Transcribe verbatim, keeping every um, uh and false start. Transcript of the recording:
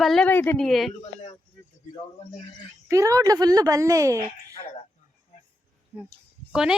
ಬಲ್ಲೆ ಬೈದನಿಯೇ ಪಿರೌಡ್ಲ ಫುಲ್ ಬಲ್ಲೆ. ಕೊನೆ.